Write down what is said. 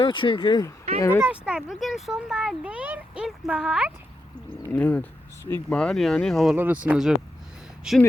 Çünkü evet. Arkadaşlar, bugün sonbahar değil, ilkbahar. Evet. İlkbahar, yani havalar ısınacak. Şimdi.